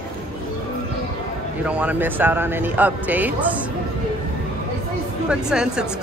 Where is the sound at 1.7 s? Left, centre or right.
Centre.